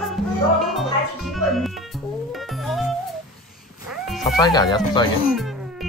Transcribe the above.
너 바지 긴 거. 삽살개 아니야, 삽살개?